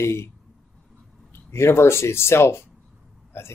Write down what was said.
The university itself, I think.